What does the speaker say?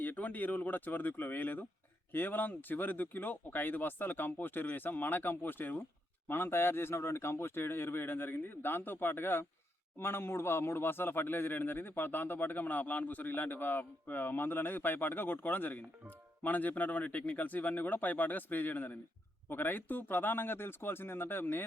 ఎటువంటి ఎరువులు కూడా చివరి దుక్కిలో వేయలేదు. కేవలం చివరి దుక్కిలో ఒక 5 బస్తాలు కంపోస్ట్ ఎరువు వేసాం. మన కంపోస్ట్ ఎరువు మనం తయారు చేసినటువంటి కంపోస్ట్ ఎరువు వేయడం జరిగింది. దాంతో పాటుగా మనం 3 బస్తాల ఫర్టిలైజర్ వేయడం జరిగింది. దాంతోపాటుగా మన ప్లాంట్ బూస్టర్ ఇలాంటి మందులు అనేవి పైపాటుగా కొట్టుకోవడం జరిగింది. మనం చెప్పినటువంటి టెక్నికల్స్ ఇవన్నీ కూడా పైపాటుగా స్ప్రే చేయడం జరిగింది. ఒక రైతు ప్రధానంగా తెలుసుకోవాల్సింది ఏంటంటే